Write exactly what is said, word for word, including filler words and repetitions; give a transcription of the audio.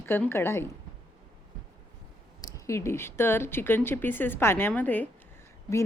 Chicken कढाई ही dish. तर चिकनचे पीसेस पाण्यामध्ये.